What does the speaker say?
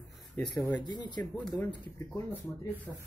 Если вы оденете, будет довольно-таки прикольно смотреться.